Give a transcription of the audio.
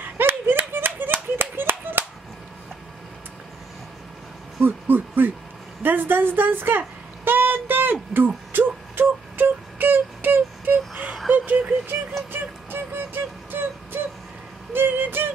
Uy, uy, uy. Dance, dance, dance ka. Dan, dan. Duk, tuk, tuk, tuk, tuk, tuk, tuk. Tuk, tuk, tuk, tuk, tuk, tuk, tuk, tuk.